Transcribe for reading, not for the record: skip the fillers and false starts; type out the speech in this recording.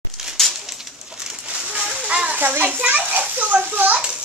A dinosaur book.